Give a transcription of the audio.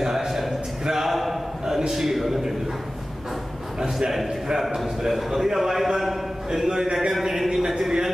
عشان التكرار نشيله نبعده، ما فيش داعي للتكرار بالنسبة لهذه القضية. وأيضا انه إذا كان في عندي material.